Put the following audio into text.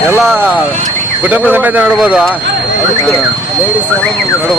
ಎಲ್ಲ ಕುಟುಂಬ ಸಮೇತ ನೋಡ್ಬೋದು. ಲೇಡೀಸ್ ಎಲ್ಲ.